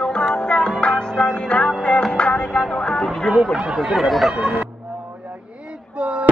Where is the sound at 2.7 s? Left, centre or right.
Centre.